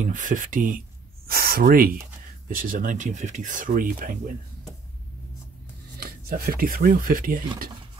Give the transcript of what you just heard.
1953. This is a 1953 Penguin. Is that 53 or 58?